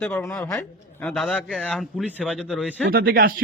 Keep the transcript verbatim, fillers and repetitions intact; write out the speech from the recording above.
পারবো না ভাই, দাদাকে এখন পুলিশ হেফাজতে রয়েছে। কোথা থেকে আসছে?